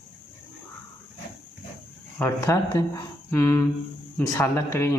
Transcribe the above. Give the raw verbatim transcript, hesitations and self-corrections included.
অর্থাৎ সাত লাখ টাকা।